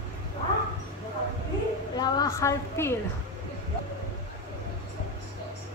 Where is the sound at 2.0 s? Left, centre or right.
Centre.